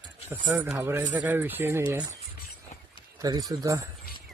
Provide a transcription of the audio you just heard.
तसं घाबरायचा काही विषय नाही आहे, तरीसुद्धा.